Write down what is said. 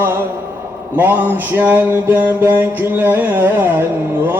Mahşerde bekleyen.